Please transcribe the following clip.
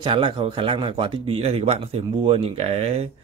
Chắn là có khả năng là quà tích lũy này thì các bạn có thể mua những cái.